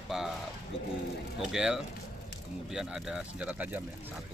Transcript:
Buku togel, kemudian ada senjata tajam ya, satu.